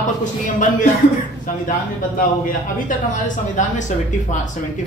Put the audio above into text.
पर कुछ नियम बन गया, संविधान में बदलाव हो गया। अभी तक हमारे संविधान में 75।